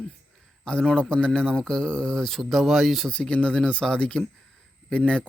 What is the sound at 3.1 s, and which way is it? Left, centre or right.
Speech, left.